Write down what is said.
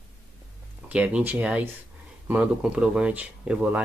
Que é R$ 20. Manda o comprovante, eu vou lá.